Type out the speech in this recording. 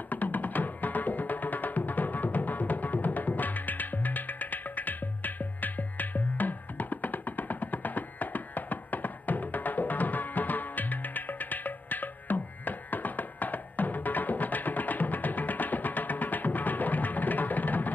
(no speech)